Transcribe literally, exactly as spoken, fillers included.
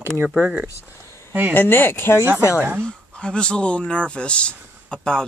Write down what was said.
Your burgers. Hey, and Nick, how are you feeling? I was a little nervous about.